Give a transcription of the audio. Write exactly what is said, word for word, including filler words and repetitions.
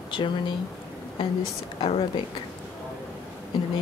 Germany, and this Arabic, Indonesia.